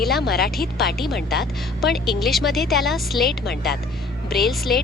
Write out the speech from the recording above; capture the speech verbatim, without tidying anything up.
हिला मराठीत पाटी म्हणतात, पण इंग्लिशमध्ये त्याला स्लेट म्हणतात. Braille slate.